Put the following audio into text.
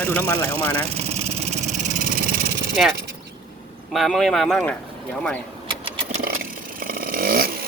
ดูน้ำมันไหลออกมานะ เนี่ย มามั่งไม่มามั่งอ่ะ เดี๋ยวใหม่